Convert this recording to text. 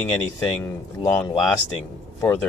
Anything long lasting for their